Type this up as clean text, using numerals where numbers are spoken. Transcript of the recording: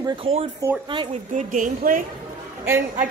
Record Fortnite with good gameplay, and I